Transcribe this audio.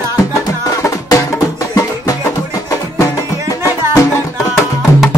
கண்ணா, எங்கே முடிந்து விட்டது என்னடா கண்ணா.